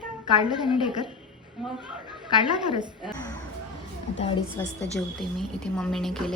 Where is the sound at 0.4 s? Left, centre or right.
Centre.